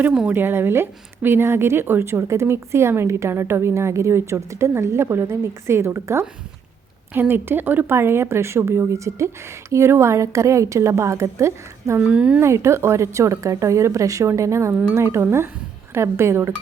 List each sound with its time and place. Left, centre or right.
0.3 s a woman's voice: right
7.1 s a woman's voice: right
11.9 s speech: centre
12.4 s a woman's voice: right